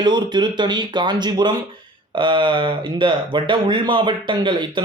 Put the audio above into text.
வேலூர், திருத்தணி, காஞ்சிபுரம், இந்த வட உள் மாவட்டங்கள் இத்தனை.